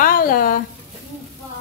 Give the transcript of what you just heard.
Voilà.